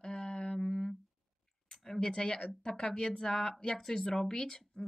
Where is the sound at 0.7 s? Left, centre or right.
Centre.